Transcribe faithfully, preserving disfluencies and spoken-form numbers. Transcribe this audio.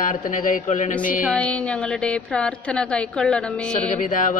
പ്രാർത്ഥന കൈക്കൊള്ളണമേ. മിശിഹായെ ഞങ്ങളുടെ പ്രാർത്ഥന കൈക്കൊള്ളണമേ. സ്വർഗപിതാവ്.